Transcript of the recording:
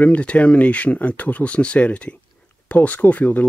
Grim determination and total sincerity. Paul Scofield.